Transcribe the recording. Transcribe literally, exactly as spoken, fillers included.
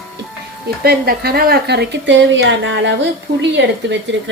இப்போ இந்த கனவா கறிக்கு தேவையான அளவு புளி எடுத்து வச்சிருக்கிறேன்.